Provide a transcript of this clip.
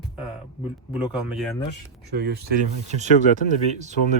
Blok alma gelenler. Şöyle göstereyim. Kimse yok zaten de bir solunda.